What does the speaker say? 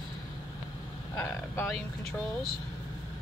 Volume controls.